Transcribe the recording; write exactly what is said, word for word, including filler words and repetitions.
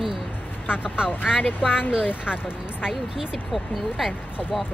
นี่ปากกระเป๋าอ้าได้กว้างเลยค่ะ ตัวนี้ไซส์อยู่ที่ สิบหก นิ้วแต่ขอบอก